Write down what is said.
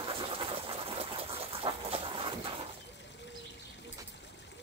(no speech)